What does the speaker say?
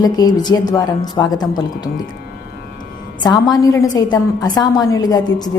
విజయద్వారం స్వాగతం పలుకుతుంది. సామాన్యులను సైతం అసామాన్యులుగా.